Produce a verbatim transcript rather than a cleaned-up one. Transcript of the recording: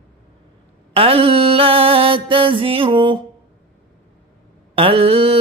ألا تزر. ألا.